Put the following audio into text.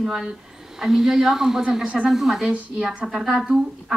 Sinó el millor lloc on pots encaixar és en tu mateix i acceptar-te a tu.